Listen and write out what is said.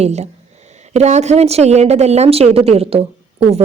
ഇല്ല. രാഘവൻ ചെയ്യേണ്ടതെല്ലാം ചെയ്തു തീർത്തോ? ഉവ്വ്.